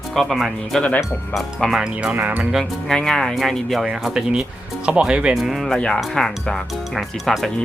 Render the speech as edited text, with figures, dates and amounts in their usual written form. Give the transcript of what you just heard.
ก็ประมาณนี้ก็จะได้ผมแบบประมาณนี้แล้วนะ มันก็ง่ายๆ ง่ายนิดเดียวเองนะครับ แต่ทีนี้เขาบอกให้เว้นระยะห่างจากหนังศีรษะแต่ทีนี้